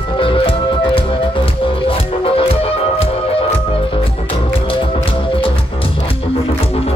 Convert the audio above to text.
(no speech)